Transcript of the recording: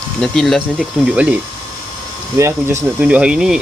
Nanti last nanti aku tunjuk balik. Sebenarnya aku just nak tunjuk hari ni.